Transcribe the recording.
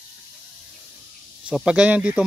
So pag ganyan dito.